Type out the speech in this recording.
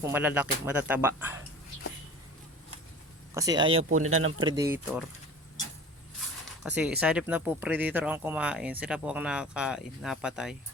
Po malalaki, matataba. Kasi ayaw po nila ng predator. Kasi sa halip na po predator ang kumain, sila po ang nakakain, napatay.